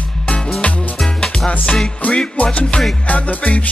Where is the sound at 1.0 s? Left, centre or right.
Centre.